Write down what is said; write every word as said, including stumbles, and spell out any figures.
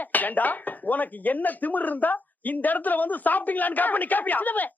ஏண்டா உனக்கு என்ன திமிரு இருந்தா இந்த இடத்துல வந்து சாப்பிட்டீங்களான்னு கேப்ப நீ கேப்பியா? சித்தப்பு.